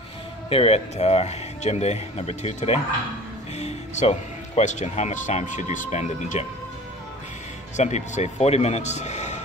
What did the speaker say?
Here at gym day number 2 today. So, question, how much time should you spend in the gym? Some people say 40 minutes.